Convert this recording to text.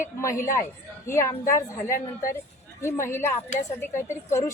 एक महिला आहे, ही आमदार झाल्यानंतर ही महिला आपल्यासाठी काहीतरी करू.